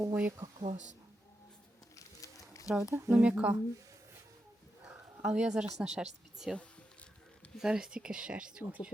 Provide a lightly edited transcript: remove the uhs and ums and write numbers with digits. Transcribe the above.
Ой, яка класна. Правда? Ну, м'яка. Але я зараз на шерсть підсіла. Зараз тільки шерсть хочу.